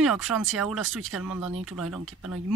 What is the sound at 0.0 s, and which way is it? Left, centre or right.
Speech, centre.